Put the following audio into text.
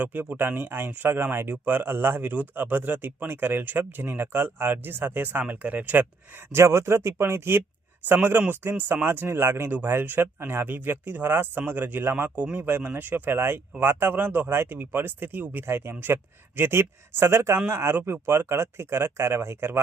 આરોપીએ પોતાની આ ઇન્સ્ટાગ્રામ આઈડી ઉપર અલ્લાહ વિરુદ્ધ અભદ્ર ટિપ્પણી કરેલ છે, જેની નકલ અરજી સાથે સામેલ કરેલ છે. જે અભદ્ર ટિપ્પણીથી સમગ્ર મુસ્લિમ સમાજની લાગણી દુભાયેલ છે અને આવી વ્યક્તિ દ્વારા સમગ્ર જિલ્લામાં કોમી વયમનસ્ય ફેલાય, વાતાવરણ દોહરાય તેવી પરિસ્થિતિ ઊભી થાય તેમ છે. જેથી સદર કામના આરોપી ઉપર કડકથી કડક કાર્યવાહી કરવા.